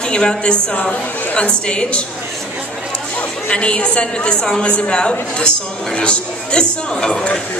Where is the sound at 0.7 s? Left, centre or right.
Left.